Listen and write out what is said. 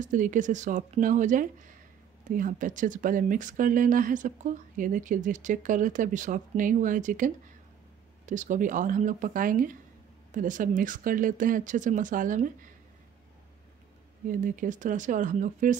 इस तरीके से सॉफ्ट ना हो जाए। तो यहाँ पे अच्छे से पहले मिक्स कर लेना है सबको। ये देखिए चेक कर रहे थे, अभी सॉफ्ट नहीं हुआ है चिकन, तो इसको अभी और हम लोग पकाएंगे। पहले सब मिक्स कर लेते हैं अच्छे से मसाला में। ये देखिए इस तरह से। और हम लोग फिर